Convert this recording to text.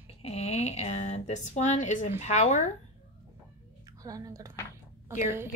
Okay, and this one is Empower. Hold on, I gotta find it. Okay.